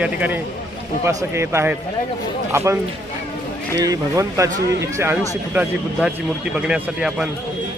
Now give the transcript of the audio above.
या ठिकाणी उपासक येत आहेत. आपण ही भगवंताची 180 फुटाची बुद्धाची मूर्ती बघण्यासाठी आपण.